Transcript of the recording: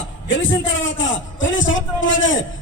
గెలిచిన తర్వాత తొలి సంవత్సరంలోనే.